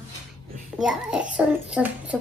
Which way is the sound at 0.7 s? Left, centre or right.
Centre.